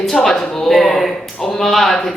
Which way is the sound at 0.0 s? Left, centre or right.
Centre.